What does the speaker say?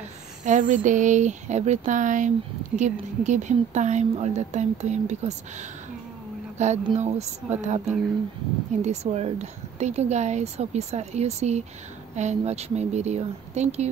Every day, every time, give him time, all the time to him, because God knows what happened in this world. Thank you guys. Hope you see and watch my video. Thank you.